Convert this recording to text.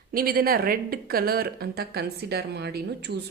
ನೀವು ಇದನ್ನು red colour ಅಂತ ಕನ್ಸಿಡರ್ ಮಾಡಿನೂ ಚೂಸ್.